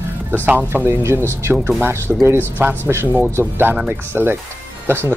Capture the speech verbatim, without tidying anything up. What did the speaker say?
The sound from the engine is tuned to match the various transmission modes of Dynamic Select. Thus, in the